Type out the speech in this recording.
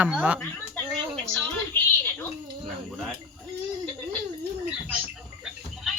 ำบ่ นั่งบ่ได้.